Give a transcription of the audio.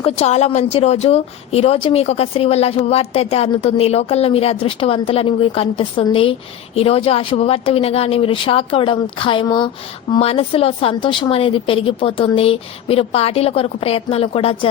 చాలా మంచి రోజు. ఈ రోజు మీకు ఒక స్త్రీ వల్ల శుభవార్త అయితే అందుతుంది. లోకంలో మీరు అదృష్టవంతులని మీకు అనిపిస్తుంది. ఈ రోజు ఆ శుభవార్త వినగానే మీరు షాక్ అవ్వడం ఖాయము. మనసులో సంతోషం అనేది పెరిగిపోతుంది. మీరు పార్టీల కొరకు ప్రయత్నాలు కూడా.